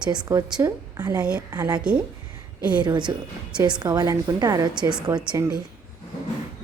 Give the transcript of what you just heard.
చేసుకోవచ్చు. అలాగే ఏ రోజు చేసుకోవాలనుకుంటే ఆ రోజు చేసుకోవచ్చండి.